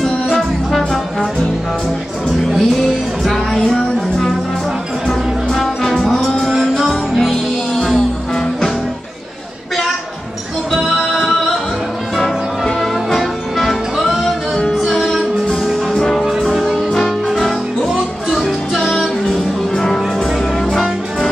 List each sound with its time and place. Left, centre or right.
0.0 s music: centre
2.4 s music: centre
7.2 s music: centre
10.7 s music: centre
12.6 s music: centre
14.0 s music: centre
16.0 s music: centre